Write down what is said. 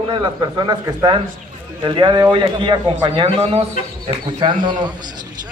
Una de las personas que están el día de hoy aquí acompañándonos, escuchándonos.